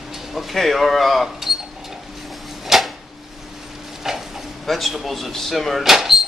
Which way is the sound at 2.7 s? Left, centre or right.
Centre.